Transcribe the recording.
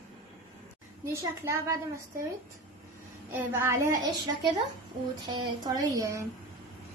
دي شكلها بعد ما استوت، بقى عليها قشرة كده وطرية يعني.